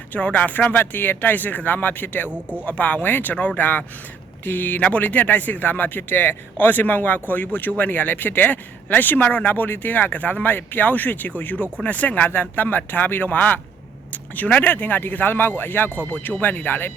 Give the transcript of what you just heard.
ကျွန်တော်တို့ဒါ Frankfurt ရဲ့တိုက်စစ်ကစားသမားဖြစ်တဲ့ဟူကိုအပါဝင်ကျွန်တော်တို့ဒါဒီနာပိုလီတဲ့တိုက်စစ်ကစားသမားဖြစ်တဲ့အော်စီမန်ကခေါ်ယူဖို့ကြိုးပမ်းနေရလဲဖြစ်တယ်။လက်ရှိမှာတော့နာပိုလီတင်းကကစားသမားရဲ့ပြောင်းရွှေ့ကြေးကိုယူရို85သန်းသတ်မှတ်ထားပြီးတော့မှ United အသင်းကဒီကစားသမားကိုအရခေါ်ဖို့ကြိုးပမ်းနေတာလည်း။